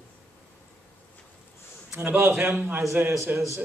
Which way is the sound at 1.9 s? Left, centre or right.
Right.